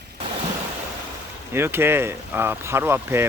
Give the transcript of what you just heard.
이렇게 바로 앞에.